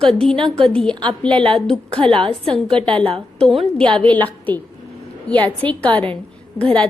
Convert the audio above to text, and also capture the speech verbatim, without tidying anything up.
कधी ना कधी आपल्याला दुःखाला, संकटाला तोंड द्यावे लागते. याचे कारण घरात.